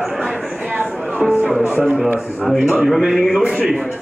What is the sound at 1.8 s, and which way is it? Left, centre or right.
A man's voice, centre.